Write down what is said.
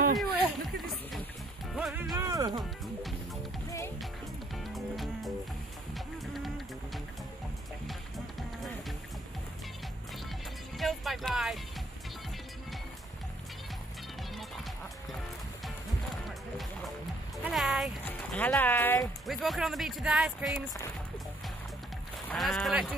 Everywhere. Look at this. What is it? She kills my vibe. Hello. Hello. We're walking on the beach with the ice creams. And I was collecting.